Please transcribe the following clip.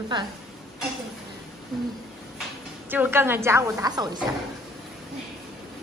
饭，就是干干家务，打扫一下。